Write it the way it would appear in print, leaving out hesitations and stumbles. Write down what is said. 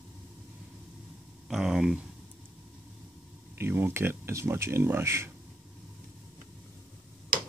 You won't get as much inrush.